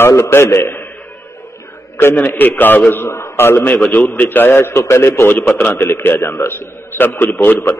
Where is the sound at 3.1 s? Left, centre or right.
Left.